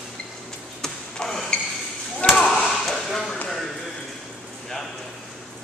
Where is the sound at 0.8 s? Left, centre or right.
Centre.